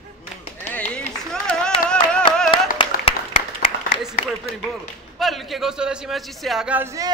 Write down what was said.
É isso! Esse foi o Berimbolo. Barulho quem gostou das rimas de CHZ.